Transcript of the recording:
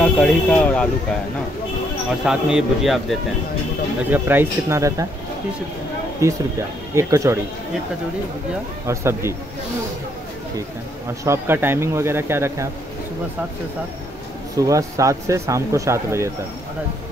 कढ़ी का और आलू का है ना, और साथ में ये भुजिया आप देते हैं। इसका प्राइस कितना रहता है? 30 रुपया। 30 रुपया एक कचौड़ी। एक कचौड़ी, भुजिया और सब्जी। ठीक है। और शॉप का टाइमिंग वगैरह क्या रखें आप? सुबह 7 से 7। सुबह 7 से शाम को 7 बजे तक।